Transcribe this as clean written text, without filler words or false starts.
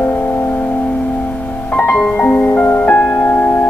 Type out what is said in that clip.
(no speech)